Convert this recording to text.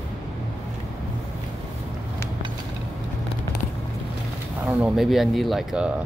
I don't know, maybe I need like a